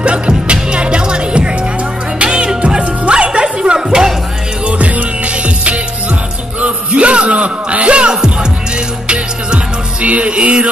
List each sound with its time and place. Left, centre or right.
0.5 s music: right
4.6 s music: right
6.6 s a sound: right
8.1 s music: right
10.0 s music: right